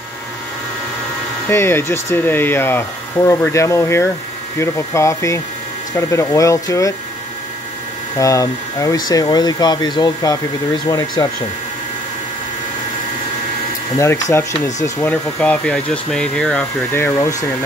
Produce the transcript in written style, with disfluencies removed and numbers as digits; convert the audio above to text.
Hey, I just did a pour over demo here. Beautiful coffee. It's got a bit of oil to it. I always say oily coffee is old coffee, but there is one exception. And that exception is this wonderful coffee I just made here after a day of roasting at